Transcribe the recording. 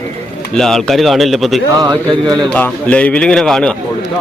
ഇല്ല, ആൾക്കാർ കാണില്ല ഇപ്പൊ ഇത്. ആ, ലൈവിൽ ഇങ്ങനെ കാണുക.